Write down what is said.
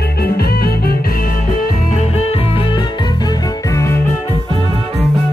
(no speech)